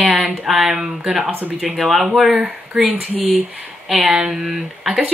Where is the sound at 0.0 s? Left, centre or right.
Centre.